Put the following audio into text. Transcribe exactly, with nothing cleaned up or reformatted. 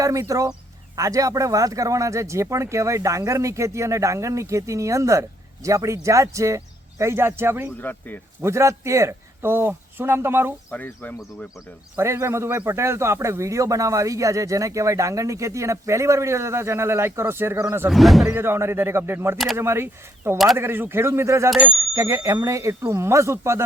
નમસ્કાર મિત્રો, આજે આપણે વાત કરવાના છે જે પણ કહેવાય ડાંગરની ખેતી અને ડાંગરની ખેતીની અંદર જે આપણી જાત છે, કઈ જાત છે આપણી? ગુજરાત તેર. ગુજરાત તેર. તો શું નામ તમારું? પરેશભાઈ મધુભાઈ પટેલ. પરેશભાઈ મધુભાઈ પટેલ. તો આપણે વિડીયો બનાવવા આવી ગયા છે જેને કહેવાય ડાંગરની ખેતી અને પહેલી વાર વિડીયો જોતા ચેનલને લાઈક કરો, શેર કરો અને સબસ્ક્રાઇબ કરી દેજો. આવનારી દરેક અપડેટ મળતી રહેશે મારી. તો વાત કરીશું ખેડૂત મિત્ર સાથે કે કે એમણે એટલું મસ્ત ઉત્પાદન.